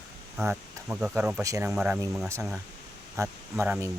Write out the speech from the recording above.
At magkakaroon pa siya ng maraming mga sanga at maraming.